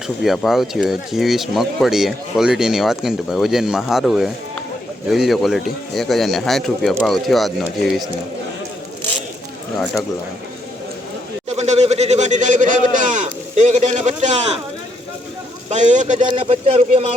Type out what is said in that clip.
રૂપિયા ભાવ થયો. G20 મગફળી. ક્વોલિટીની વાત કરીએ તો ભાઈ, વજનમાં સારું છે. જોઈ લો ક્વોલિટી. 1060 રૂપિયા ભાવ થયો આજનો G20નો. આ ઢગલો. 15, 20, 25, 35, 40, 50, 50, 1050 ભાઈ, 1050 રૂપિયામાં.